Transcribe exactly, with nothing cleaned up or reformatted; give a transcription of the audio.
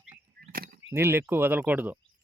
నీళ్ళు ఎక్కువ వదలకూడదు.